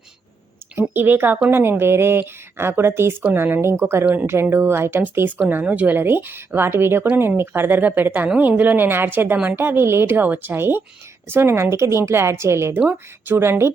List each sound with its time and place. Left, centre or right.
0.8 s a woman's voice: right
12.7 s speech: right